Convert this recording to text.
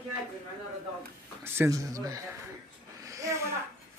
Scissors, man.